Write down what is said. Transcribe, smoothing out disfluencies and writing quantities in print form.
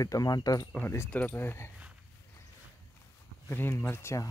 टमाटर और इस तरफ है ग्रीन मिर्चा।